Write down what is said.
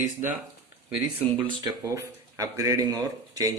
This is the very simple step of upgrading or changing.